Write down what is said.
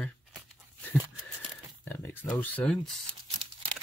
That makes no sense.